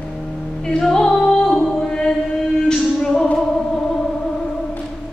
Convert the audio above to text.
It all went wrong.